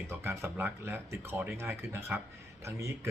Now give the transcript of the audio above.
ต่อการสำลักและติดคอได้ง่ายขึ้นนะครับ ทั้งนี้เกิด